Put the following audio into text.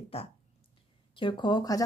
있다. 결코.